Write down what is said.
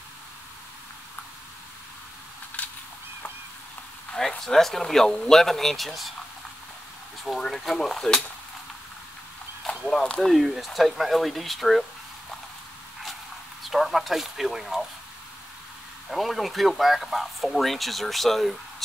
All right, so that's going to be 11 inches. Is where we're going to come up to. So what I'll do is take my LED strip, start my tape peeling off. I'm only going to peel back about 4 inches or so.